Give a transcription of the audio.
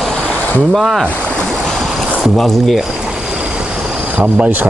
うまい。うますぎ。完売しか。